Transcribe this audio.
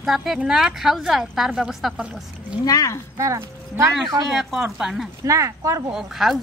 যাতে না খাও যায় তার ব্যবস্থা করবো। না দাঁড়ান, না করবা না, না করবো। খাও।